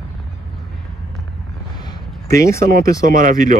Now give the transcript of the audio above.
Pensa numa pessoa maravilhosa.